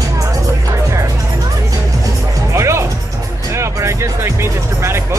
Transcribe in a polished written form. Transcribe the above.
Oh no! No, but I just like made this dramatic motion.